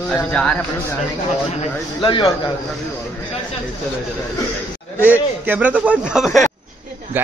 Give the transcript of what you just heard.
अभी जा रहे हैं अपन लोग। Love you all. चलो चलो। ये कैमरा तो बंद था।